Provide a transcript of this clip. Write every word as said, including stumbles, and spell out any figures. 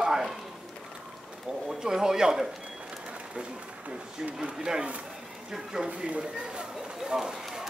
爱，我我最后要的，就是就是成就今仔日这种气氛，啊。